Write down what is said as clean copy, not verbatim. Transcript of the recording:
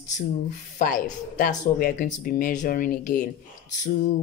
25. That's what we are going to be measuring again. 2.